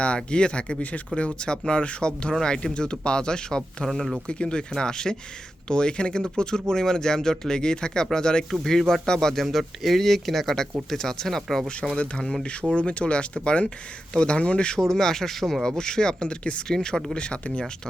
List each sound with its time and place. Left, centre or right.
0.3 s speech: left
0.8 s speech: left; by 3.8 s centre
3.8 s speech: centre
4.3 s speech: left
9.4 s speech: centre
11.9 s speech: left